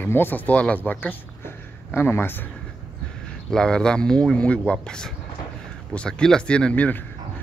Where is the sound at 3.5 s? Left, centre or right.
Centre; by 7.0 s left.